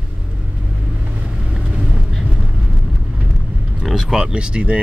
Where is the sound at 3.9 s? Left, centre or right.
Centre.